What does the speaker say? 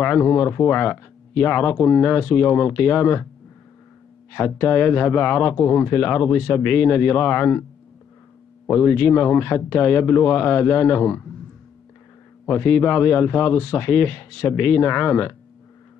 عنه مرفوعا: يعرق الناس يوم القيامة حتى يذهب عرقهم في الأرض 70 ذراعا، ويلجمهم حتى يبلغ آذانهم. وفي بعض ألفاظ الصحيح 70 عاما.